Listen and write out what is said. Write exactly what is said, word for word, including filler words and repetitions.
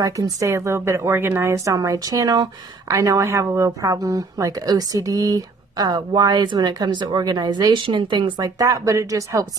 I can stay a little bit organized on my channel. I know I have a little problem like O C D uh, wise when it comes to organization and things like that, but it just helps.